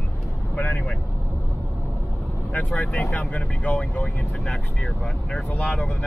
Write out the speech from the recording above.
But anyway, that's where I think I'm going to be going into next year. But there's a lot over the